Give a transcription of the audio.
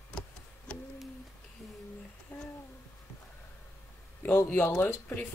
Freaking hell. YOLO's pretty.